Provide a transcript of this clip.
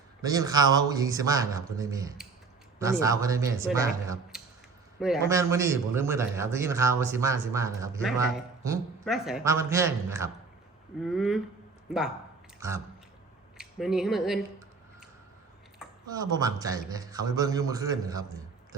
ได้ยินข่าวว่าอุ๋งอิ๋งสิมานะครับคุณนายแม่น้าสาวคุณนายแม่สิมานะครับ มื้อใด บ่แม่นมื้อนี้บ่หรือมื้อใดครับได้ยินข่าวว่าสิมาสิมานะครับ เห็นว่า มาไส หึ มาใส่ มามันแพงนี่นะครับ อืมบ่ ครับ มื้อนี้คือมื้ออื่น ว่าบ่มั่นใจเลยเขาไปเบิ่งอยู่เมื่อคืนนะครับนี่แต่